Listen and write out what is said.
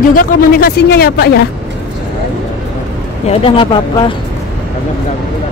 Juga komunikasinya ya Pak ya. Ya udah nggak apa-apa.